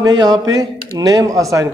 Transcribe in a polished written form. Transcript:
मैं यहाँ पे नेम असाइन।